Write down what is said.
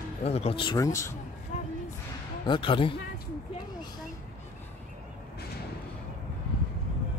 Yeah, they've got swings. Yeah, Cuddy.